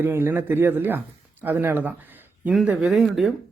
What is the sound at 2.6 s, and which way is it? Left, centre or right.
Speech, centre.